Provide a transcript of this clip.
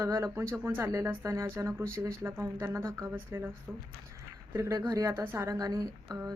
सगळं लपून छपून चाललेलं असतं आणि अचानक ऋषिकेशला पाहून त्यांना धक्का बसलेला असतो. तर इकडे घरी आता सारंग आणि